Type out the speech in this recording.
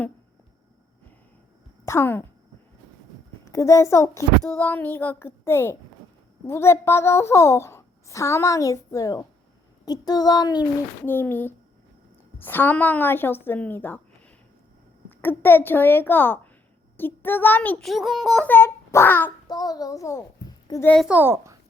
탕. 그래서 귀뚜라미가 그때 물에 빠져서 사망했어요. 귀뚜라미님이 사망하셨습니다. 그때 저희가 귀뚜라미 죽은 곳에 팍 떨어져서 그래서.